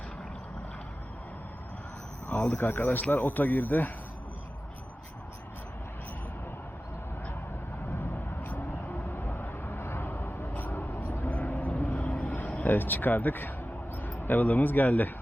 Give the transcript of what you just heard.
Aldık arkadaşlar. Ota girdi. Evet, çıkardık. Ve balığımız geldi.